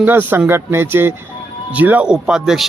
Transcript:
संघटनेचे जिल्हा उपाध्यक्ष.